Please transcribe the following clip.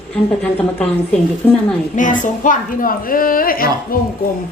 ท่านประธานกรรมการเสี่ยงหยิบขึ้นมาใหม่ แม่สมพรพี่น้องเอ้ยแอดวงกลม